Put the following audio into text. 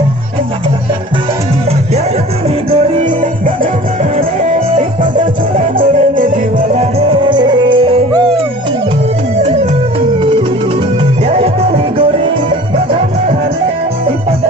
प्यार तनी गोरी।